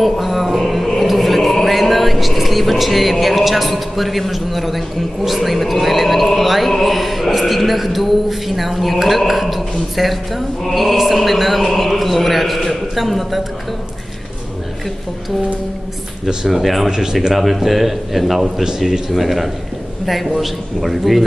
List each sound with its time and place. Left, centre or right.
0.0 s music: centre
1.0 s speech: centre
6.4 s chant: centre
16.4 s chant: centre
16.9 s speech: centre
17.3 s chant: centre